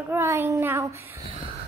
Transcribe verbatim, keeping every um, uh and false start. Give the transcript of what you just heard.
Crying now.